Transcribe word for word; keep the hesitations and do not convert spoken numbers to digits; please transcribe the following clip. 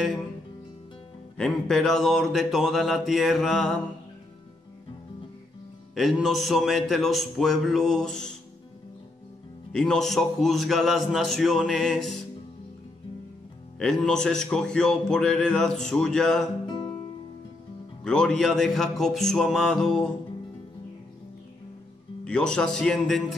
Emperador de toda la tierra. Él nos somete los pueblos y nos sojuzga las naciones. Él nos escogió por heredad suya, gloria de Jacob su amado. Dios asciende en